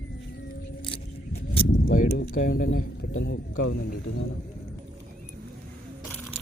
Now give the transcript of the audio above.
Wide ഹുക്കായതുകൊണ്ട് തന്നെ പെട്ടെന്ന് ഹുക്കാവുന്നുണ്ട് കേട്ടോ സാധനം.